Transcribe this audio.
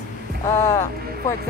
For example,